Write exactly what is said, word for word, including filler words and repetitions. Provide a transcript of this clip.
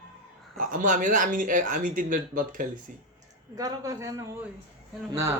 আম্মু, আমি আমি আমি তিন প্লেট ভাত খেলেছি। গারো হেন ওই। না।